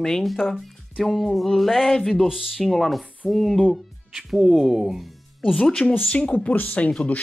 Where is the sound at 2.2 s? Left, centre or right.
Centre.